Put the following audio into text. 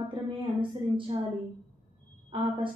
మాత్రమే అనుసరించాలి. ఆ.